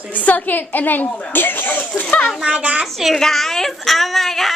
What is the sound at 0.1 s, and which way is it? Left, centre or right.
A woman's voice, left.